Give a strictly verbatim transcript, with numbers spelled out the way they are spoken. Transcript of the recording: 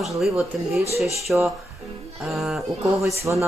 Важливо, тим більше, що е, у когось вона.